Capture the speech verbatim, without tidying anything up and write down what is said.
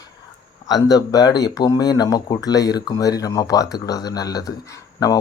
அந்த பேர்டு எப்போவுமே நம்ம கூட்டில் இருக்க மாதிரி நம்ம பார்த்துக்கிடுறது நல்லது. நம்ம.